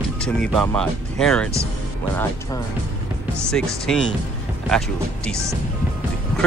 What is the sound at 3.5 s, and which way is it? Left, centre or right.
Speech, centre.